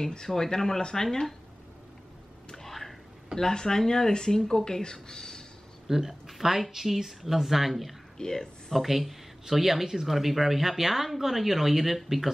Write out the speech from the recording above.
So hoy tenemos lasaña. Lasaña de 5 quesos. 5 cheese lasagna. Yes. Okay. So yeah, Michi's gonna be very happy. I'm gonna, you know, eat it because